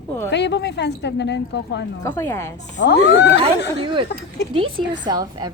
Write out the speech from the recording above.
Po. Kayo ba may fans club na rin, Coco ano? Coco, yes. Oh! Ay, cute. Do you see yourself ever